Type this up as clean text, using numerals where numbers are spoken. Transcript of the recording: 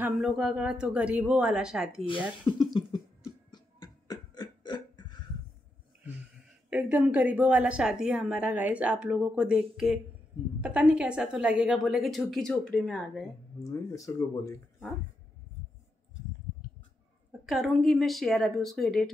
हम लोगों का तो गरीबों वाला शादी है यार, एकदम गरीबों वाला शादी है हमारा गाइस। आप लोगों को देख के पता नहीं कैसा तो लगेगा, बोलेगा झुग्गी झोपड़ी में आ गए। नहीं, ऐसा क्यों बोलेंगे? हाँ, करूँगी मैं शेयर अभी उसको एडिट।